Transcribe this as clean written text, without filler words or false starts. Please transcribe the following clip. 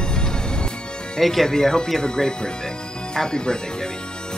Hey Kevie, I hope you have a great birthday. Happy birthday, Kevie.